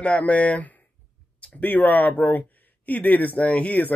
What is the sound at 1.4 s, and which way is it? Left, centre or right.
Speech, left.